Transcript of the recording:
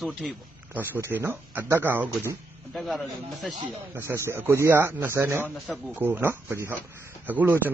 စိုးထေးပေါ့။ တော်စိုးထေးနော်။အသက်ကရောကိုကြီး? အသက်ကတော့28ရောက် 28အကိုကြီးက20နဲ့ 29 9နော်ကိုကြီး။ဟုတ်အခုလိုကျွန်